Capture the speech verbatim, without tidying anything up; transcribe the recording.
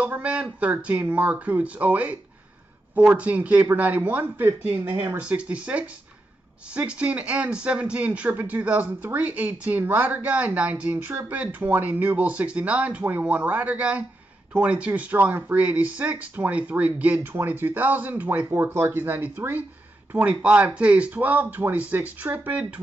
Silverman, thirteen Mark Coots oh eight, fourteen Caper ninety-one, fifteen The Hammer sixty-six, sixteen and seventeen Trippid two thousand three, eighteen Rider Guy, nineteen Trippid, twenty Newble sixty-nine, twenty-one Rider Guy, twenty-two Strong and Free eighty-six, twenty-three Gid twenty-two thousand, twenty-four Clarky's ninety-three, twenty-five Taze twelve, twenty-six Trippid,